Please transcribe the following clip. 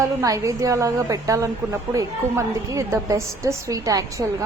నైవేద్యాలాగా పెట్టాలనుకున్నప్పుడు ఎక్కువ మందికి the best sweet యాక్చువల్గా.